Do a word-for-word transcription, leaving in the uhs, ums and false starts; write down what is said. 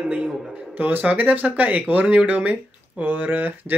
नहीं होगा। तो स्वागत है आप सबका एक और न्यू वीडियो में। और।